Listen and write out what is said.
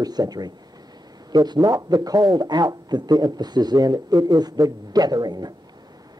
Century. It's not the called out that the emphasis is in, it is the gathering.